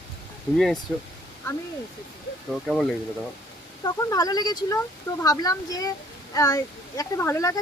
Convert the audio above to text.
তুমি এসছো? আমি এসেছি। তো কেমন লেগেছিল তখন? তখন ভালো লেগেছিল, তো ভাবলাম যে একটা ভালো লাগা।